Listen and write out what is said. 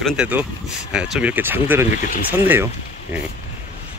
그런데도 좀 이렇게 장들은 이렇게 좀 섰네요. 예.